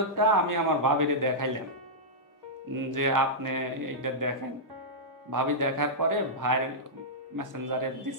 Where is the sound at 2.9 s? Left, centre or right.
Right.